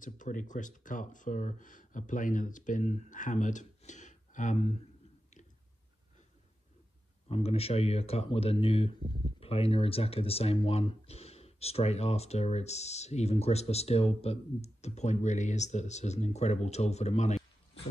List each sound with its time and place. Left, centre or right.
0.0 s speech: left
7.2 s speech: left